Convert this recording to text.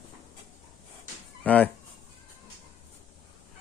আয়।